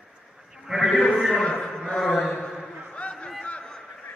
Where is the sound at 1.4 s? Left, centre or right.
Left.